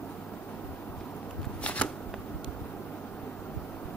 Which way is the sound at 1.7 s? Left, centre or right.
Left.